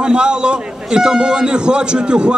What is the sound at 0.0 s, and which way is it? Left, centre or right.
A man's voice, right.